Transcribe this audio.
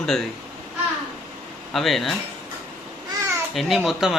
ఉంటుంది. అవేనా? ఎన్ని మొత్తం?